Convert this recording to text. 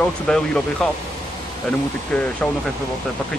Grootste deel hier alweer gehad. En dan moet ik zo nog even wat pakketjes.